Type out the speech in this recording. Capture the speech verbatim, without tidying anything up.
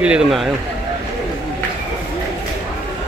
के लिए तो मैं आया हूँ।